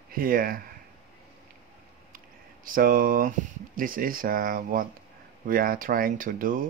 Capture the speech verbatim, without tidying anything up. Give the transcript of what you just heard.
Here. So this is uh, what we are trying to do.